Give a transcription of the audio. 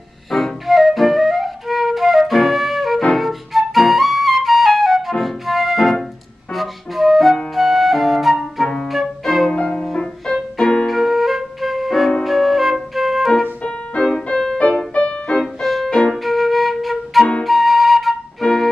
(no speech)